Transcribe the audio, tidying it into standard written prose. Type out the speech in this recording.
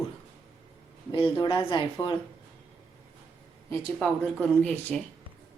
वेलदोडा, जायफळ याची पावडर करून घ्यायची आहे.